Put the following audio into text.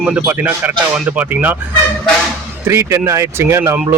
வந்து பார்த்தீங்கன்னா கரெக்டாக வந்து பார்த்தீங்கன்னா 3:10 ஆயிடுச்சுங்க. நம்மளும்.